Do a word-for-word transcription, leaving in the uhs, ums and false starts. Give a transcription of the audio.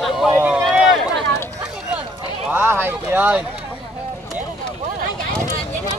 Quá hay chị ơi.